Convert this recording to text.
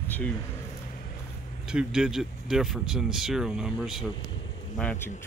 Two digit difference in the serial numbers, so matching.